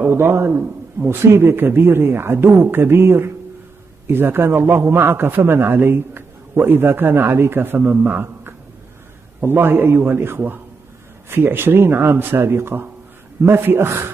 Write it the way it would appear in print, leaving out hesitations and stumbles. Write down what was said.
عضال، مصيبة كبيرة، عدو كبير. إذا كان الله معك فمن عليك، وإذا كان عليك فمن معك. والله أيها الإخوة، في 20 عام سابقة ما في أخ.